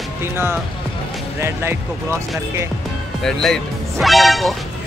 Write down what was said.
तीनों red light को cross करके, red light signal को।